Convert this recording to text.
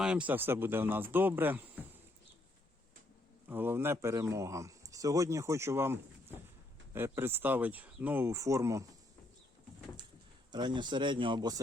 Все буде у нас добре. Головне — перемога. Сьогодні хочу вам представити нову форму ранньосереднього або